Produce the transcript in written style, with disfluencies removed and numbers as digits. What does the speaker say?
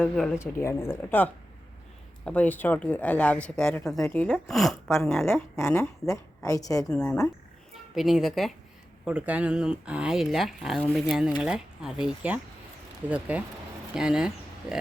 ആരോഗ്യമുള്ള ചെടിയാണിത് കേട്ടോ. അപ്പോൾ ഇഷ്ടമുള്ള അല്ല ആവശ്യക്കാരുണ്ടെന്നുണ്ടെങ്കിൽ പറഞ്ഞാൽ ഞാൻ ഇത് അയച്ചു തരുന്നതാണ്. പിന്നെ ഇതൊക്കെ കൊടുക്കാനൊന്നും ആയില്ല, ആകുമ്പോൾ ഞാൻ നിങ്ങളെ അറിയിക്കാം. ഇതൊക്കെ ഞാൻ.